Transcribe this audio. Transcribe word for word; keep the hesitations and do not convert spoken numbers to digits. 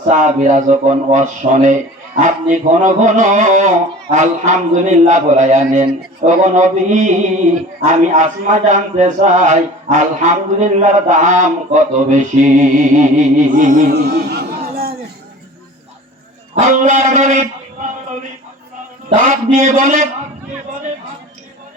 সাহাবীরা যখন ওয়াজ শোনে, আপনি ঘন ঘন আলহামদুলিল্লাহ বলাইয়া নেন। ওগো নবী, আমি আসমা জানতে চাই আলহামদুলিল্লাহর দাম কত বেশি। আল্লাহর নবী ডাক দিয়ে বলে।